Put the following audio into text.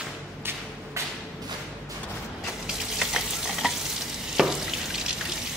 (no speech)